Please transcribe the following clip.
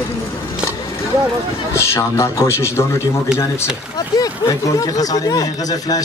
शानदार कोशिश दोनों टीमों की जानिब से। एक गोल के खसारे में है गजर फ्लैश।